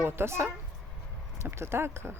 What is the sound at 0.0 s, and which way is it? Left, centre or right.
Speech, right.